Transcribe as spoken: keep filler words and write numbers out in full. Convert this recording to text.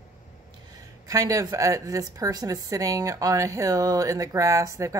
Kind of uh, this person is sitting on a hill in the grass. They've got